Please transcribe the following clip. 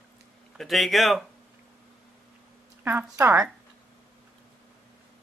But there you go. Oh, sorry.